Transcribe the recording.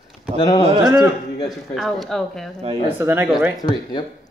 No, no, no, just two. You got your face. Oh, okay. All right, so then I go, right? Three, yep.